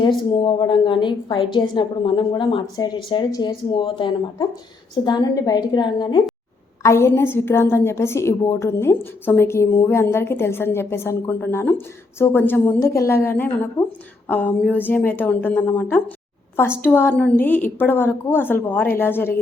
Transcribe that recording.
Chairs move అవ్వడం కానీ, fight చేసినప్పుడు మనం కూడా అటు సైడ్ ఇటు side chairs move అవుతాయి అన్నమాట. సో దాని నుండి బయటికి రాగానే ఐఎన్ఎస్ విక్రాంత్ అని చెప్పేసి ఈ బోట్ ఉంది. సో మీకు ఈ మూవీ అందరికీ తెలుసు అని చెప్పేసి అనుకుంటున్నాను. సో కొంచెం ముందుకు వెళ్ళగానే మనకు మ్యూజియం అయితే ఉంటుందన్నమాట. ఫస్ట్ వార్ నుండి ఇప్పటి వరకు అసలు వార్ ఎలా జరిగింది.